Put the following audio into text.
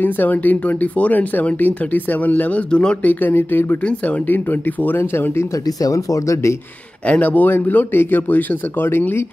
1724 and 1737 levels. Do not take any trade between 1724 and 1737 for the day, and above and below take your positions accordingly.